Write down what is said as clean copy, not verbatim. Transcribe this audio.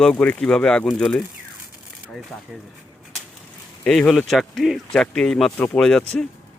করে কিভাবে আগুন জ্বলে। এই হলো চাকটি, চাকটি এই মাত্র পড়ে যাচ্ছে।